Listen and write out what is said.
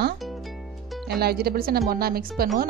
எல்லா வெஜிடபிள்ஸும் நம்ம ஒன்றா மிக்ஸ் பண்ணுவோம்.